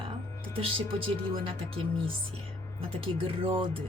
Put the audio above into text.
To też się podzieliły na takie misje, na takie grody.